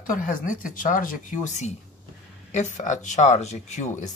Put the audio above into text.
Has net charge QC. If a charge Q is